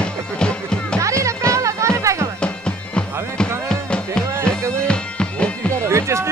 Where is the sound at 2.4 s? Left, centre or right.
Centre.